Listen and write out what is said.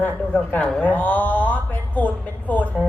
ดูเก่าๆนะ อ๋อ เป็นฝุ่น เป็นฝุ่น ใช่